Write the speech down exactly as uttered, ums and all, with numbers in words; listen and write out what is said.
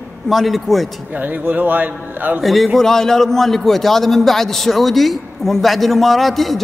مال الكويتي. يعني يقول هو هاي الأرض، اللي يقول هاي الأرض مال الكويتي، هذا من بعد السعودي ومن بعد الإماراتي.